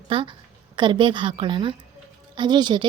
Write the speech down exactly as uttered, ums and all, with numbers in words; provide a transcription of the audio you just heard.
ಕರಿಬೇವು ಹಾಕ್ಕೊಳ್ಳೋಣ. ಅದ್ರ ಜೊತೆ.